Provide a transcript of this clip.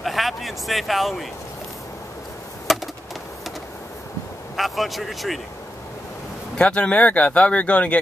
A happy and safe Halloween. Have fun trick-or-treating. Captain America, I thought we were going to get